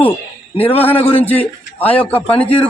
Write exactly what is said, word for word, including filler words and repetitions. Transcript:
నిర్వహణ గురించి, ఆ యొక్క పనితీరు.